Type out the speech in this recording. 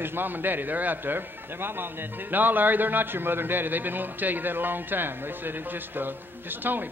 His mom and daddy, they're out there. They're my mom and dad, too. No, Larry, they're not your mother and daddy. They've been wanting to tell you that a long time. They said it's just Tony.